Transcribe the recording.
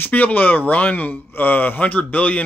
You should be able to run 100 billion